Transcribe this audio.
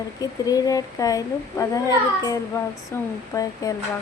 Three rate కాయలు 15 కేల box, 30 కేల box.